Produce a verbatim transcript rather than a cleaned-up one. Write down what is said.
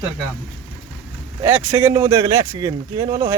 এক সেকেন্ডের মধ্যে হয়ে গেল, এক সেকেন্ড। কি বলো ভাই?